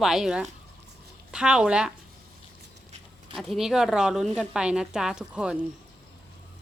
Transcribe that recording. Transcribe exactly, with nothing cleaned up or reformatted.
ไหวอยู่แล้ว เท่าแล้ว อ่ะทีนี้ก็รอลุ้นกันไปนะจ๊ะทุกคน